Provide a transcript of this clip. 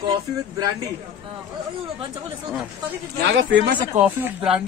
Coffee with brandy. यहाँ का famous है coffee with brandy.